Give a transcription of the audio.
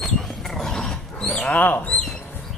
Bravo.